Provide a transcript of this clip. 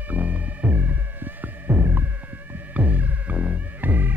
(no speech)